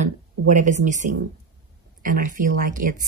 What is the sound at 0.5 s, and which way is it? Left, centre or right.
Speech, right.